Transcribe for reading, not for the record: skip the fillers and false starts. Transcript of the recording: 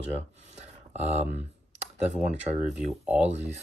Definitely want to try to review all of these.